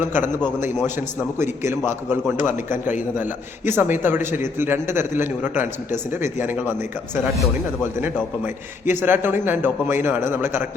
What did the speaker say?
കടന്നു പോകുന്ന ഇമോഷൻസ് നമുക്കൊരിക്കലും വാക്കുകൾ കൊണ്ട് വർണ്ണിക്കാൻ കഴിയുന്നതല്ല. ഈ സമയത്ത് അവരുടെ ശരീരത്തിൽ രണ്ട് തരത്തിലുള്ള ന്യൂറോ ട്രാൻസ്മിറ്റേഴ്സിന്റെ വ്യതിയാനങ്ങൾ വന്നേക്കാം. സെറാട്ടോണിൻ അതുപോലെ തന്നെ ഡോപ്പമൈൻ. ഈ സെറാട്ടോണിൻ ആൻഡ് ഡോപ്പമൈനാണ് നമ്മളെ കറക്റ്റ്